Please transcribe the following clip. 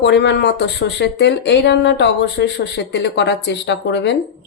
পরিমাণ মতো সর্ষের তেল। এই রান্নাটা অবশ্যই সর্ষের তেলে করার চেষ্টা করবেন।